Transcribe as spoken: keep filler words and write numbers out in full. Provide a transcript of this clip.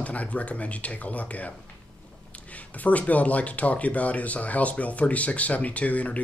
I'd recommend you take a look at. The first bill I'd like to talk to you about is uh, House Bill thirty-six seventy-two, introduced